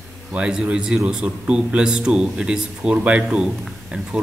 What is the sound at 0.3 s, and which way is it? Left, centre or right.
A man's voice, centre.